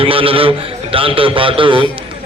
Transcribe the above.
అభిమానులు, దాంతో పాటు.